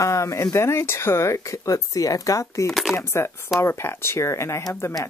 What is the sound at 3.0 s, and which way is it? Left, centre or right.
Speech, left.